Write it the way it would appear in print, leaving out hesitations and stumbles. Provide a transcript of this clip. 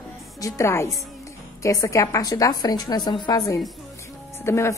De trás. Que essa aqui é a parte da frente que nós estamos fazendo. Você também vai